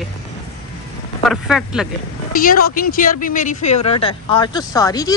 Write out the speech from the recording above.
Perfect लगे। ये rocking chair भी मेरी फेवरेट है। आज तो सारी चीज़।